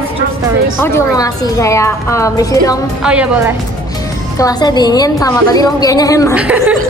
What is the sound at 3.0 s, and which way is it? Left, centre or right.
Speech, centre.